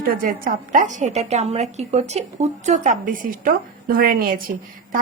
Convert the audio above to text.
যে চাপটা সেটাকে আমরা কি করছি, উচ্চ চাপ বিশিষ্ট ধরে নিয়েছি।